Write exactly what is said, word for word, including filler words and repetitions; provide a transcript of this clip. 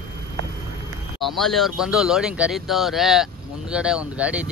ಅಮಲಿ ಅವ್ರು ಬಂದು ಲೋಡಿಂಗ್ ಕರೀತವ್ರೆ. ಮುಂದ್ಗಡೆ ಒಂದು ಗಾಡಿ.